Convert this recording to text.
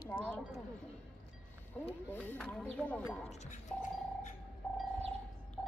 Now approaching. Please stay behind the yellow line.